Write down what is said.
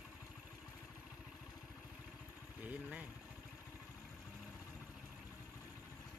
පේන්නේ නෑ.